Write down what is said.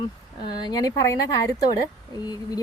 ഞാനീ പറയുന്ന കാര്യത്തോട് ഈ വീഡിയോ.